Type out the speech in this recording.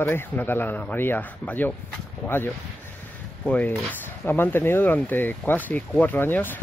Una tal Ana María Balló, o Gallo, pues ha mantenido durante casi 4 años.